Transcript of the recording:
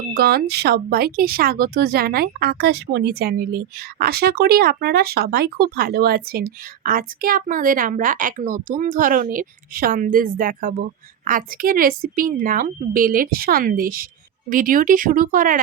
গণ সবাইকে স্বাগত জানাই আকাশমণি চ্যানেলে। আশা করি আপনারা সবাই খুব ভালো আছেন। আজকে আপনাদের আমরা এক নতুন ধরনের সন্দেশ দেখাবো। আজকের রেসিপির নাম বেলের সন্দেশ। ভিডিওটি শুরু করার